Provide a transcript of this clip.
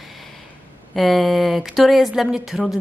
Które jest dla mnie trudne.